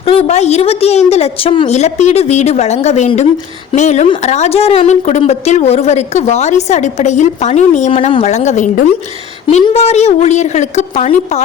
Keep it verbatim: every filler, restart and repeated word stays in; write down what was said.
ரூபாய் இருபத்தி ஐந்து லட்சம் இழப்பீடு வீடு வழங்க வேண்டும். மேலும் ராஜாராமின் குடும்பத்தில் ஒருவருக்கு வாரிசு அடிப்படையில் பணி நியமனம் வழங்க வேண்டும். மின்வாரிய ஊழியர்களுக்கு பணி.